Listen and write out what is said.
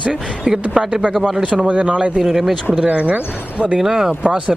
இதுக்கு battery backup already சொன்ன மாதிரி 4500 mAh கொடுத்துருக்காங்க. பார்த்தீங்கன்னா ப்ராசர்.